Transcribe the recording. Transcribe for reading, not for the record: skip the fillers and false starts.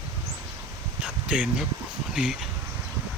ชัดเจนครับวันนี้